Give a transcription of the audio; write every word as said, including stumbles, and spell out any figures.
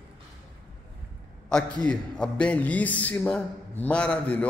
Aqui, a belíssima, maravilhosa.